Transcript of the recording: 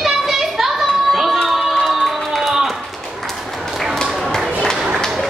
です。どうぞ。どうぞ。